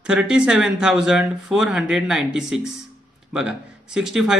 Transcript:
37,496. बघा, 65.